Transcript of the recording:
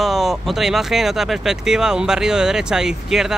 Otra imagen, otra perspectiva, un barrido de derecha a izquierda.